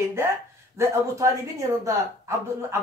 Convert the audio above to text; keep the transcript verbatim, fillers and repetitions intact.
Ve Ebu Talib'in yanında Abdullah.